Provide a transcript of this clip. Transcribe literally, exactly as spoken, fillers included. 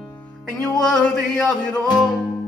And you're worthy of it all.